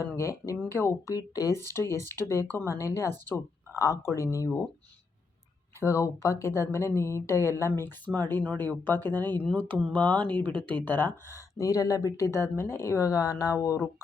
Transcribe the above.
ನಿಮಗೆ ಉಪ್ಪಿಟ್ಟು ಟೇಸ್ಟ್ ಎಷ್ಟು ಬೇಕೋ ಮನೇಲಿ ಅಷ್ಟು ಹಾಕ್ಕೊಳ್ಳಿ ನೀವು. ಇವಾಗ ಉಪ್ಪು ಹಾಕಿದ್ದಾದಮೇಲೆ ನೀಟಾಗಿ ಎಲ್ಲ ಮಿಕ್ಸ್ ಮಾಡಿ ನೋಡಿ. ಉಪ್ಪು ಹಾಕಿದ್ಮೇಲೆ ಇನ್ನೂ ತುಂಬ ನೀರು ಬಿಡುತ್ತೆ ಈ ಥರ. ನೀರೆಲ್ಲ ಬಿಟ್ಟಿದ್ದಾದಮೇಲೆ ಇವಾಗ ನಾವು.